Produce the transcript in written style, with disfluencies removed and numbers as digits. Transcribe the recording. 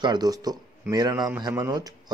नमस्कार दोस्तों, मेरा नाम है मनोज।